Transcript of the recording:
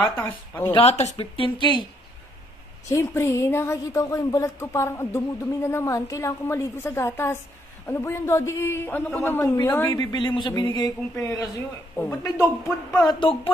Gatas, pati gatas, 15K. Siyempre, nakikita ko yung balat ko parang ang dumudumi na naman. Kailangan ko maligo sa gatas. Ano ba yun, Daddy? Eh? Ano ko naman yan? Pinagbibili mo sa binigay kong pera sa'yo? Oh, ba't may dog food pa? Dog food.